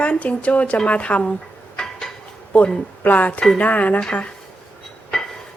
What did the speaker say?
บ้านจิงโจ้จะมาทำ ป่นปลาทูน่านะคะ